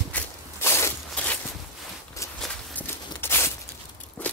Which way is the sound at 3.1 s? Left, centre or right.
Centre.